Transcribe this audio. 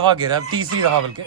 गिरा, तीसरी दफ़ा बल्कि।